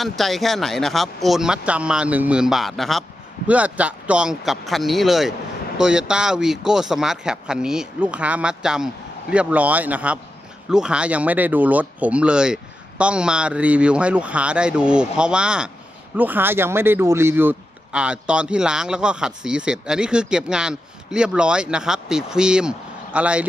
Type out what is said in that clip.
มั่นใจแค่ไหนนะครับ โอนมัดจำมา 10,000 บาทนะครับ เพื่อจะจองกับคันนี้เลย Toyota Vigo Smart Cab คันนี้ลูกค้ามัดจำเรียบร้อยนะครับ ลูกค้ายังไม่ได้ดูรถผมเลย ต้องมารีวิวให้ลูกค้าได้ดู เพราะว่าลูกค้ายังไม่ได้ดูรีวิว ตอนที่ล้างแล้วก็ขัดสีเสร็จ อันนี้คือเก็บงานเรียบร้อยนะครับ ติดฟิล์มอะไร